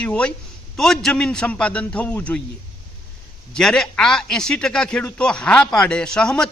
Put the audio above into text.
હોય તો જ જમીન સંપાદન થવું જોઈએ. જ્યારે આ 80% ખેડૂતો હા પાડે, સહમત.